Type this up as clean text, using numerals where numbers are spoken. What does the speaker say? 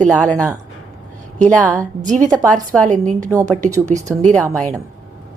లాలన, ఇలా జీవిత పార్శ్వాలెన్నింటినో పట్టి చూపిస్తుంది రామాయణం.